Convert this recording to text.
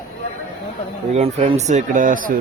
ఇదిగోండి ఫ్రెండ్స్, ఇక్కడ.